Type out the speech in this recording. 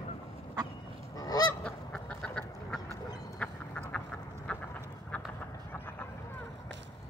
(no speech)